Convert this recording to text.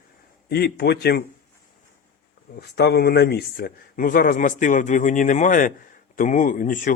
І потім ставимо на місце. Ну, зараз мастила в двигуні немає, тому нічого.